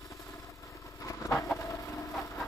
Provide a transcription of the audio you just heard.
(no speech)